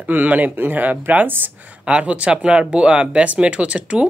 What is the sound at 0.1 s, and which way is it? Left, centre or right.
Speech, right.